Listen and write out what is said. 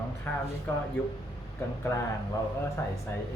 น้องข้าวนี่ก็ยุคกลางๆ เราก็ใส่ไซส์